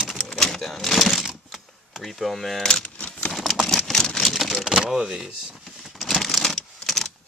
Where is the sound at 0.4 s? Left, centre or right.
Centre.